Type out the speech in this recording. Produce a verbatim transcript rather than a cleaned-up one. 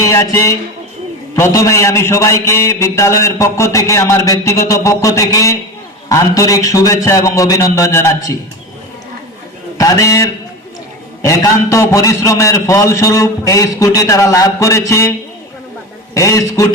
আছে। প্রথমেই আমি সবাইকে বিদ্যালয়ের পক্ষ থেকে, আমার ব্যক্তিগত পক্ষ থেকে আন্তরিক শুভেচ্ছা এবং অভিনন্দন জানাচ্ছি। তাদের একান্ত পরিশ্রমের ফলস্বরূপ এই স্কুটি তারা লাভ করেছে। এই স্কুটি।